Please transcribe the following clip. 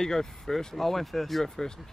You go first. I went first. You went first.